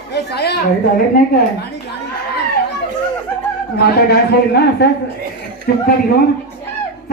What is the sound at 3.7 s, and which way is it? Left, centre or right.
A man's voice, left.